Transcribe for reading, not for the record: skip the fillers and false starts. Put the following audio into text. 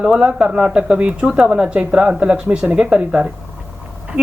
ಲೋಲ, ಕರ್ನಾಟಕವಿ, ಚೂತವನ ಚೈತ್ರ ಅಂತ ಲಕ್ಷ್ಮೀಶನಿಗೆ ಕರೀತಾರೆ.